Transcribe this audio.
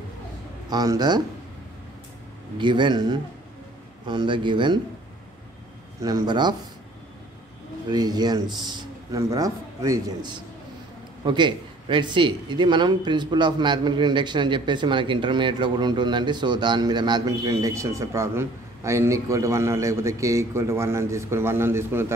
On the given number of regions. Okay, right. See, ఇది మనం principal of mathematical induction అని చెప్పేసి మనకి ఇంటర్మీడియట్లో కూడా ఉంటుందండి. సో దాని మీద mathematical inductions problem, n equal to 1 లేకపోతే కే equal to 1 అని తీసుకుని, 1 అని తీసుకున్న.